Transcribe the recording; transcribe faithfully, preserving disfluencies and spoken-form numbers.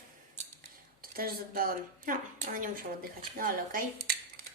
To też zadbałem. No, one nie muszą oddychać. No ale okej.